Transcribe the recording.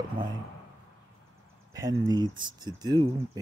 My pen needs to do.